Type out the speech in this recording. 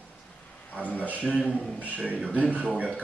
אנשים שיודעים כירורגיית.